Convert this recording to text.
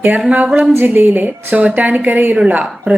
എറണാകുളം ജില്ലയിലെ ചോറ്റാനിക്കരയിലുള്ള